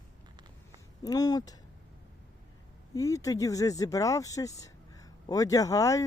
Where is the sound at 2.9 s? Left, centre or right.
Centre.